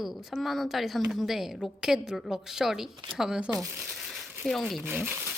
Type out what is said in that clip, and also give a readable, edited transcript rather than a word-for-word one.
3만 원짜리 샀는데 로켓 럭셔리 하면서 이런 게 있네요.